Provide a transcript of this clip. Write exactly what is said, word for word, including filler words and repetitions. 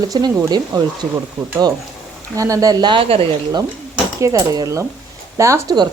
വെളിച്ചെണ്ണയും കൂടിയും ഒഴിച്ച് കൊടുക്കും കേട്ടോ. ഞാൻ എന്റെ എല്ലാ കറികളിലും, മിക്ക കറികളിലും ലാസ്റ്റ് കുറച്ച്.